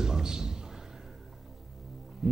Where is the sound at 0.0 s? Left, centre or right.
Centre.